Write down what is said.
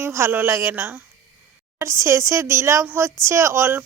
ভালো লাগে না। আর শেষে দিলাম হচ্ছে অল্প।